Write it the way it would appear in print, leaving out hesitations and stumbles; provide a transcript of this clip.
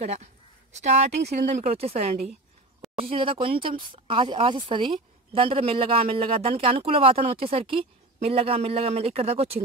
ఇక్కడ స్టార్టింగ్ శిలీంధ్రం ఇక్కడ వచ్చేస్తుందండి. వచ్చేసిన తర్వాత కొంచెం ఆశిస్తుంది. దాని తర్వాత మెల్లగా మెల్లగా దానికి అనుకూల వాతావరణం వచ్చేసరికి మెల్లగా మెల్లగా మెల్లగా ఇక్కడ దాకా వచ్చింది.